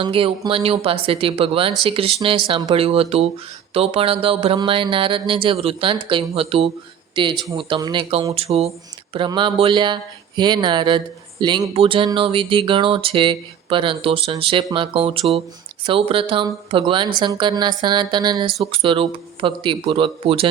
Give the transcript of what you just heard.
અંગે ઉપમન્યુ પાસેથી ભગવાન શ્રીકૃષ્ણએ સાંભળ્યું હતું. તો પણ અગાઉ બ્રહ્માએ નારદને જે વૃત્તાંત કહ્યું હતું તે જ હું તમને કહું છું. બ્રહ્મા બોલ્યા, હે નારદ! લિંગ પૂજનનો વિધિ ઘણો છે, પરંતુ સંક્ષેપમાં કહું છું. સૌ પ્રથમ ભગવાન શંકરના સનાતન અને સુખ સ્વરૂપ ભક્તિપૂર્વક પૂજન.